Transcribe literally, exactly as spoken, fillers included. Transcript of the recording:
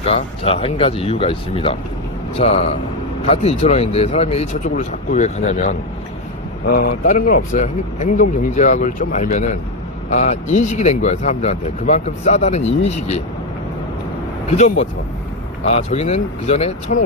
자, 한 가지 이유가 있습니다. 자, 같은 이천 원인데 사람이 저쪽으로 자꾸 왜 가냐면, 어, 다른 건 없어요. 행동경제학을 좀 알면은, 아, 인식이 된 거예요, 사람들한테. 그만큼 싸다는 인식이. 그 전부터. 아, 저기는 그 전에 천오백